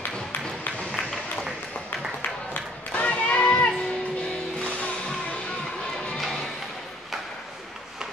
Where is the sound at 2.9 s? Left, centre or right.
Left.